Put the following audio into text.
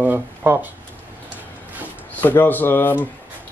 pipes. So guys,